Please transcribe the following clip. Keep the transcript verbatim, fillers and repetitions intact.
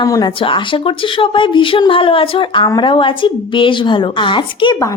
কেমন আছো? আশা করছি সবাই ভীষণ ভালো আছো, আর আমরাও আছি বেশ ভালো। আজকে।